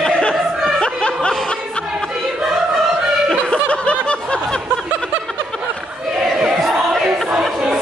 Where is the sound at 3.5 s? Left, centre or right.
Left.